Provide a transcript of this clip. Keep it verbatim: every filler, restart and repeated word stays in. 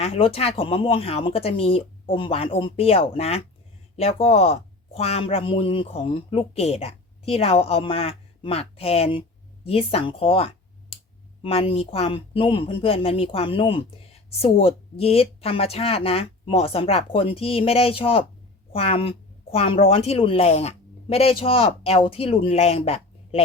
รสชาติของมะม่วงหาวมันก็จะมีอมหวานอมเปรี้ยวนะ แล้วก็ความละมุนของลูกเกดอะที่เราเอามาหมักแทนยีสต์สังเคราะห์มันมีความนุ่มเพื่อนๆ มันมีความนุ่ม สูตรยีสต์ธรรมชาตินะ เหมาะสำหรับคนที่ไม่ได้ชอบความความร้อนที่รุนแรงอะไม่ได้ชอบแอลที่รุนแรงแบบ